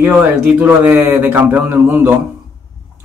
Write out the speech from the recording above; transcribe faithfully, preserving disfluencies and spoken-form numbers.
El título de, de campeón del mundo.